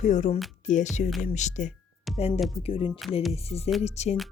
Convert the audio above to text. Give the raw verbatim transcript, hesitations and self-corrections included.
Yapıyorum diye söylemişti. Ben de bu görüntüleri sizler için.